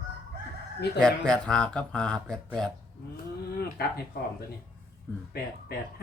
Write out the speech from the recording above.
มีตัว 885กับ5588 กลับให้พร้อมตัวนี้ อืม 8 8